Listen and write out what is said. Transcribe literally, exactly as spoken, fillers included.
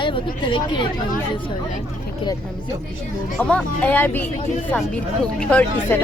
Bakıp tevekkül etmemizi söyler. Tefekkür etmemizi. Ama eğer bir insan, bir kul kör ise.